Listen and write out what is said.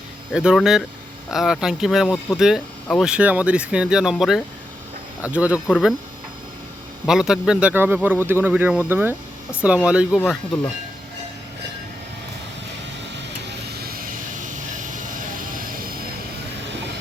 এ ধরনের ট্যাঙ্কি মেরামত পেতে অবশ্যই আমাদের স্ক্রিনে দেওয়া নম্বরে যোগাযোগ করবেন। ভালো থাকবেন, দেখা হবে পরবর্তী কোনো ভিডিওর মাধ্যমে। আসসালামু আলাইকুম রহমতুল্লাহ।